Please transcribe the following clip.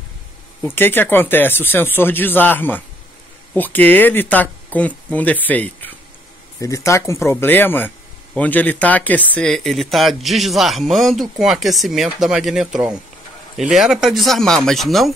O que que acontece? O sensor desarma, porque ele está com um defeito. Ele está com um problema onde ele está ele está desarmando com o aquecimento da Magnetron. Ele era para desarmar, mas não.